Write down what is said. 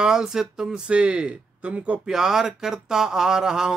से तुमको प्यार करता आ रहा हूं।